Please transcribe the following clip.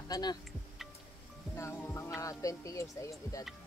Ka na ng mga 20 years ay yung edad.